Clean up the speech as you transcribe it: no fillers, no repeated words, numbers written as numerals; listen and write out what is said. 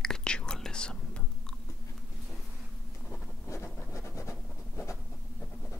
Intellectualism.